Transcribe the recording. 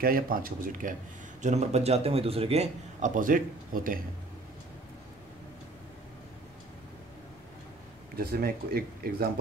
क्या है या 5 के अपोजिट क्या है। जो नंबर बच जाते हैं वही दूसरे के अपोजिट होते हैं। जैसे मैं एक एग्जांपल।